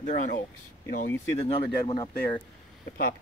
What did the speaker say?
They're on oaks. You know, you see there's another dead one up there that popped.